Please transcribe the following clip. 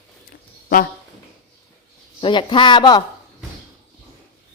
บ่ โตอยากทาบ่